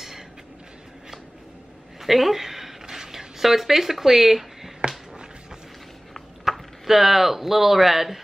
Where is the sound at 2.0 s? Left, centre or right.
Centre.